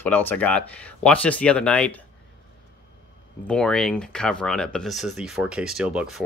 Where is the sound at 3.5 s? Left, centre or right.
Centre.